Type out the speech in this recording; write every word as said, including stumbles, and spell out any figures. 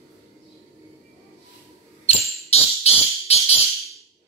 (no speech)